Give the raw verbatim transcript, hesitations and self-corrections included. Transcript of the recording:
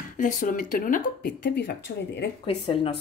Adesso lo metto in una coppetta e vi faccio vedere. Questo è il nostro.